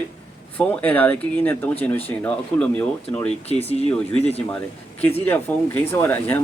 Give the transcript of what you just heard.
ဖုန်း error တွေကင်းကင်းနဲ့သုံးချင်လို့ရှိရင်တော့အခုလိုမျိုးကျွန်တော်တို့ K series ကိုရွေးစေချင်ပါတယ်။ K series တဲ့ဖုန်း game ဆော့ရတာအရမ်း